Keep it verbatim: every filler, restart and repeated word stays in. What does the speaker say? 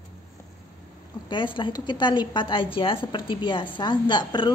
Oke, setelah itu kita lipat aja seperti biasa, nggak perlu.